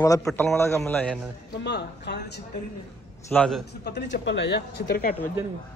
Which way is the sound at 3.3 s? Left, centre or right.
Centre.